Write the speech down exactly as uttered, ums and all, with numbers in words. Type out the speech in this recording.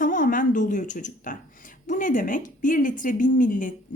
Tamamen doluyor çocuklar. Bu ne demek? bir litre bin